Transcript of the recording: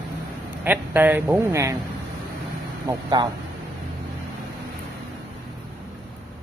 ST4000 một cầu.